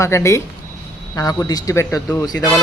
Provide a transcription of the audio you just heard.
మాకండి, నాకు దిష్టి పెట్టొద్దు.